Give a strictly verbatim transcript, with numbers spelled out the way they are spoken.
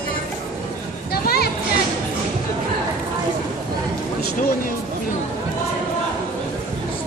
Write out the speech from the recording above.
Давай опять. Что они, блин?